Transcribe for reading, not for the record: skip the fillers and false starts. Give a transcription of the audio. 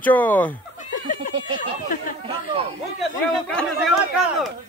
Siga buscando, siga buscando.